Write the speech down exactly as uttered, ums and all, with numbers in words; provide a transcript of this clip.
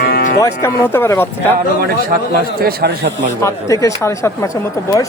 বয়স কেমন হতে পারে বাচ্চাটা? আনুমানিক সাত মাস থেকে সাড়ে সাত মাস বয়স। সাত থেকে সাড়ে সাত মাসের মতো বয়স।